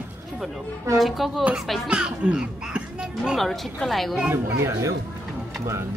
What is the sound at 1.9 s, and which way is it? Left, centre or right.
A child's voice, centre.